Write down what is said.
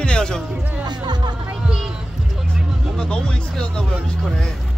네요, 저. 뭔가 너무 익숙해졌나 봐요, 뮤지컬에.